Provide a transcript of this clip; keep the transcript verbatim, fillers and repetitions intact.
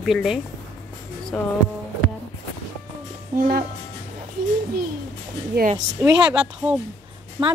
Bili. So, yan. Ang la- T V. Yes, we have at home.